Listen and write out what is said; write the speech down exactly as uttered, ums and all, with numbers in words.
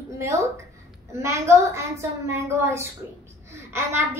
Milk, mango, and some mango ice creams. And at the